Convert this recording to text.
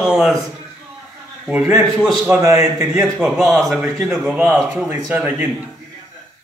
Уажәы еиԥш усҟан аинтернетқәа абаҟаз, амашьынақәа абаҟаз, ҽыла ицан егьин.